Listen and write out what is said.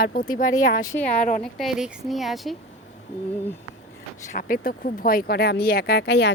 আর প্রতিবারই আসি আর অনেকটাই রিস্ক নিয়ে আসি। সাপে তো খুব ভয় করে, আমি একা একাই।